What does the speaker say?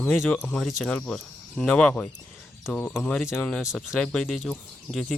તમે જો અમારી ચેનલ પર નવા હોય તો અમારી ચેનલને સબસ્ક્રાઈબ કરી દેજો, જેથી